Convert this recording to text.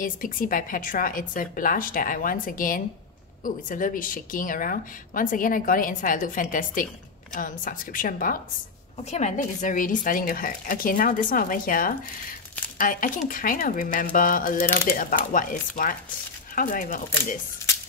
It's Pixi by Petra. It's a blush that I once again, oh, it's a little bit shaking around. Once again, I got it inside a Lookfantastic subscription box. Okay, my leg is already starting to hurt. Okay, now this one over here, I can kind of remember a little bit about what is what. How do I even open this?